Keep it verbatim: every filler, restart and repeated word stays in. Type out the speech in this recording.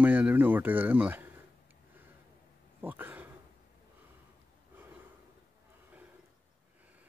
मैयाले पनि ओभरटेक गर्यो मलाई। फक।